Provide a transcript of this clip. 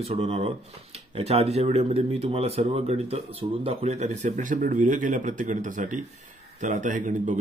सोडवणार आहोत. याच्या आधीच्या व्हिडिओमध्ये मी तुम्हाला सर्व गणित सोडवून दाखवलेत आणि separate separate video केल्या प्रत्येक गणितासाठी. तर आता हे गणित बघूया.